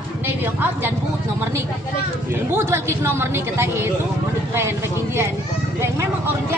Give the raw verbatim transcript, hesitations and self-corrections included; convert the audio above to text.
Ne biong out dan but nomor nik. But wel kik nomor nik kata itu ren bagian dia ini. Memang orang.